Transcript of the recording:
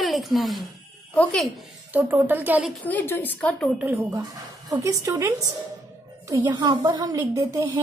लिखना है। ओके, तो टोटल क्या लिखेंगे, जो इसका टोटल होगा। ओके स्टूडेंट्स, तो यहाँ पर हम लिख देते हैं।